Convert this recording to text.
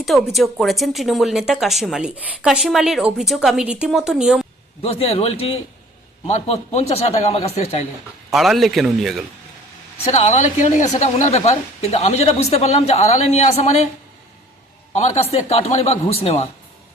অভিযোগ করেছেন তৃণমূল নেতা কাশিম আলী। কাশিম আলীর অভিযোগ, আমি রীতিমতো নিয়ম 10 দিনের রয়্যালটি মারফত 50,000 টাকা আমার কাছ থেকে চাইলেন। আড়ালে কেন নিয়ে গেল? সেটা আড়ালে কিনে নিয়ে সেটা ওনার ব্যাপার, কিন্তু আমি যেটা বুঝতে পারলাম যে আড়ালে নিয়ে আসা মানে আমার কাছ থেকে কাটমানি বা ঘুষ নেওয়া।